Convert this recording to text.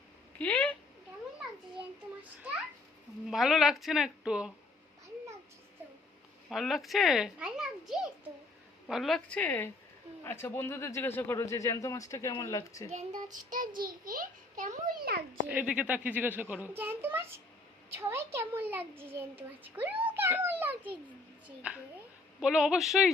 কি? কেমন লাগছে জ্যান্ত মাছটা? ভালো লাগছে না একটু? ভালো লাগছে তো। ভালো লাগছে? ভালো লাগছে তো। ভালো লাগছে। আচ্ছা, বন্ধুদের জিজ্ঞাসা করো যে জ্যান্ত মাছটা কেমন লাগছে। জ্যান্ত মাছটা জিগে কেমন লাগছে? এদিকে তাকিয়ে জিজ্ঞাসা করো। জ্যান্ত মাছ সবাই কেমন লাগছে? জ্যান্ত মাছগুলো কেমন লাগছে জিগে? বলো অবশ্যই।